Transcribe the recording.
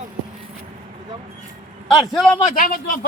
અરસેલો મજામાં.